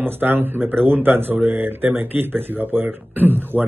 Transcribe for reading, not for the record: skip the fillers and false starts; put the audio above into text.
¿Cómo están? Me preguntan sobre el tema de Quispe, si va a poder jugar.